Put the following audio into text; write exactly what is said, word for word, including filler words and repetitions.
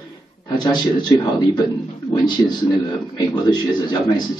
他家写的最好的一本文献是那个美国的学者叫麦斯。